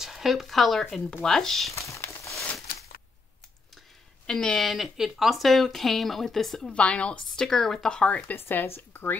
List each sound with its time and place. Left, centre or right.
0.0 s speech: centre
4.3 s a woman's voice: left
4.6 s speech: centre
6.7 s a woman's voice: left
7.2 s speech: centre
8.3 s speech: left